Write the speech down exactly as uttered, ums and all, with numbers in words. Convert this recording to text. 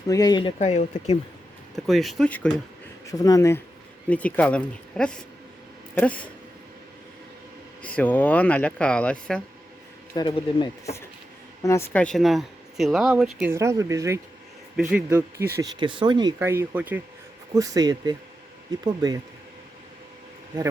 Ну, я її лякаю отаким, такою штучкою, щоб вона не, не тікала мені. Раз, раз. Все, налякалася. Зараз буде митися. Вона скаче на ці лавочки і зразу біжить, біжить до кішечки Соні, яка її хоче вкусити і побити.